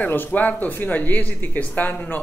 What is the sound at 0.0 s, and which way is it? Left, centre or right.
Speech, left.